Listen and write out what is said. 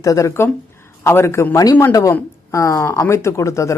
அவருக்கு மணிமண்டபம் அமைத்து கொடுத்ததற்கும்.